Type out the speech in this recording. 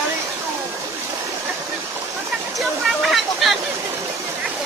Masa kecil.